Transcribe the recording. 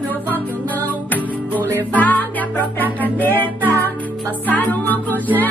Meu voto não. Vou levar minha própria caneta, passar um álcool gel.